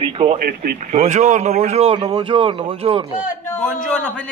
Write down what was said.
Enrico e Stix. Buongiorno, buongiorno, buongiorno, buongiorno. Buongiorno.